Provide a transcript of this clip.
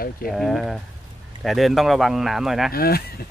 โอเค เออแต่เดินต้องระวังหนามหน่อยนะ